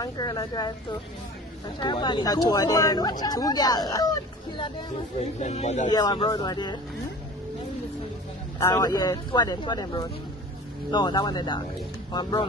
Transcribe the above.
One girl I drive to. Two of them. Two girls. Yeah, one brown one there. Yeah, two of them brown. No, that one the dark. One brown.